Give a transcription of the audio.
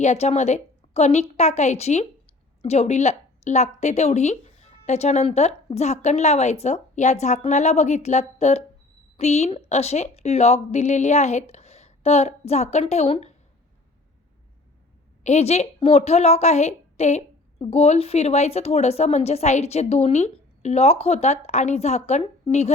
याच्यामध्ये कणिक टाकायची जेवढी लागते तेवढी. त्याच्यानंतर झाकण लावायचं. या झाकणाला बघितलात तर 3 असे लॉक दिलेले आहेत. तर झाकण ठेवून हे जे मोठं लॉक आहे ते गोल फिरवायचं थोडंसं, म्हणजे साईडचे दोन्ही लॉक होतात आणि झाकण निघत.